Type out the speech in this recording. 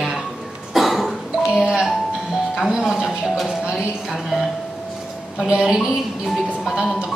Ya, kami mengucap syukur sekali karena pada hari ini diberi kesempatan untuk